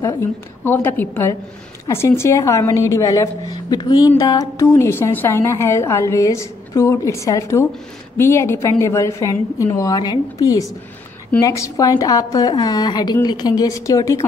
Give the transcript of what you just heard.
of the people. A sincere harmony developed between the two nations. China has always proved itself to be a dependable friend in war and peace. Next point आप heading लिखेंगे, security.